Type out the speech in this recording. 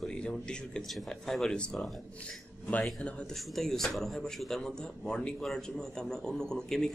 করি, যেমন টিস্যুর ক্ষেত্রে ফাইবার ইউজ করা হয়, বা এখানে হয়তো সুতা ইউজ করা হয়, বা সুতার মধ্যে বন্ডিং করার জন্য হয়তো আমরা অন্য কোনো কেমিক্যাল।